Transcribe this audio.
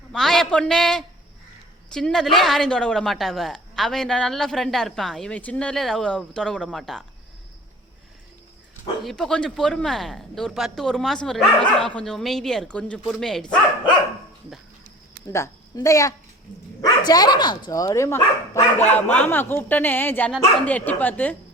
மாய பொண்ணு சின்னதுலேயே யாரையும் தொட விட மாட்டாவ. அவன் நல்ல ஃப்ரெண்டாக இருப்பான். இவன் சின்னதுலேயே தொட விட மாட்டான். இப்போ கொஞ்சம் பொறுமை. இந்த ஒரு 10 ஒரு மாதம், ஒரு 2 மாதம் கொஞ்சம் அமைதியாக இருக்குது. கொஞ்சம் பொறுமையாயிடுச்சு. இந்தா இந்தா இந்தையா. சரிம்மா சரிம்மா. இப்போ உங்கள் மாமா கூப்பிட்டோன்னே ஜன்னலை வந்து எட்டி பார்த்து.